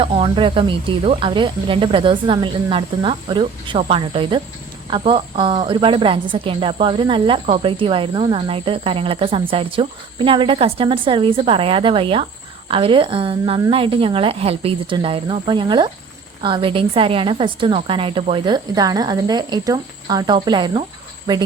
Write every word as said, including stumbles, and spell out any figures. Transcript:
ഓണറെയൊക്കെ meet ചെയ്തു. അവർ രണ്ട് brothers തമ്മിൽ നടത്തുന്ന ഒരു ഷോപ്പാണ് കേട്ടോ ഇത്. അപ്പോൾ ഒരുപാട് ബ്രാഞ്ചസ് ഒക്കെ ഉണ്ട്. അപ്പോൾ അവർ നല്ല കോപ്പറേറ്റീവ് ആയിരുന്നു, നന്നായിട്ട് കാര്യങ്ങളൊക്കെ സംസാരിച്ചു. പിന്നെ അവരുടെ കസ്റ്റമർ സർവീസ് പറയാതെ വയ്യ, അവർ നന്നായിട്ട് ഞങ്ങളെ ഹെൽപ്പ് ചെയ്തിട്ടുണ്ടായിരുന്നു. അപ്പോൾ ഞങ്ങൾ വെഡിങ് സാരിയാണ് ഫസ്റ്റ് നോക്കാനായിട്ട് പോയത്. ഇതാണ് അതിന്റെ ഏറ്റവും ടോപ്പിലായിരുന്നു വെഡിങ്.